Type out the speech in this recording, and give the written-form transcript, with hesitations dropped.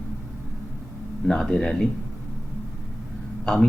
নাদের আলী, আমি।